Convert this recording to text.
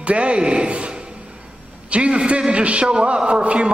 Days. Jesus didn't just show up for a few